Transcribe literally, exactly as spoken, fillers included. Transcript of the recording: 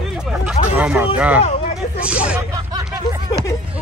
Oh my God.